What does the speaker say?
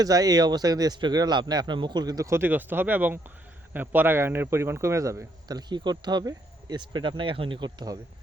যায়, এই অবস্থায় কিন্তু স্প্রে করে লাভ নেই, আপনার মুকুল কিন্তু ক্ষতিগ্রস্ত হবে এবং পরাগায়নের পরিমাণ কমে যাবে। তাহলে কি করতে হবে? স্প্রেটা আপনাকে এখনই করতে হবে।